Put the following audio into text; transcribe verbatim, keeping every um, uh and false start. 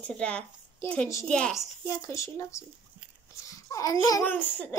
To death. To Yeah, 'cause she death. Loves, yeah, because she loves you. And then She wants.